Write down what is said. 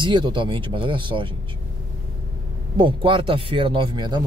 Totalmente, mas olha só, gente. Bom, quarta-feira, 9:30 da noite.